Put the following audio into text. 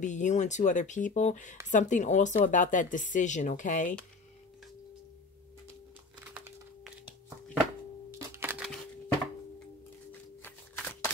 Be you and two other people. Something also about that decision, okay?